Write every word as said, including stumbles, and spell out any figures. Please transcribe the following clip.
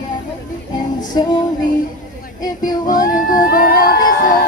I hope you can show me. If you wanna go, then I'll be so.